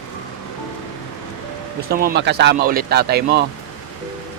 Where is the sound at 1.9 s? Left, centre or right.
Right.